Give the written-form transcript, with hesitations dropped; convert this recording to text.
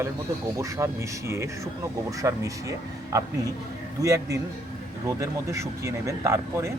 জলের মধ্যে গোবর সার মিশিয়ে, শুকনো গোবর সার মিশিয়ে আপনি 2-1 দিন রোদের মধ্যে শুকিয়ে নেবেন। তারপরে